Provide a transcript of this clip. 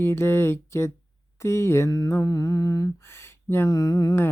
ിലേക്കെത്തിയെന്നും ഞങ്ങൾ.